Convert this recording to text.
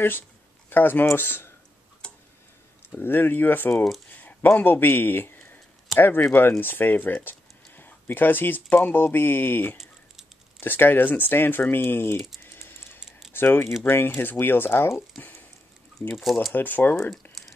Here's Cosmos, little UFO, Bumblebee, everyone's favorite, because he's Bumblebee. This guy doesn't stand for me. So you bring his wheels out, and you pull the hood forward.